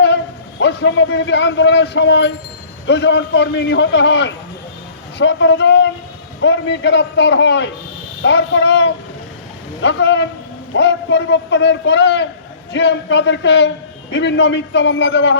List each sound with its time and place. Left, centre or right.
0.6 s a man's voice: left